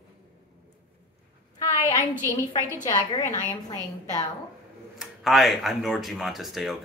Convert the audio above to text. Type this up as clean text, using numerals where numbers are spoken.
Hi, I'm Jamie Frye DeJager, and I am playing Belle. Hi, I'm Norji Montes de Oca,